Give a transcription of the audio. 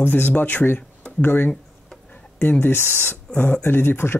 Of this battery going in this LED projector.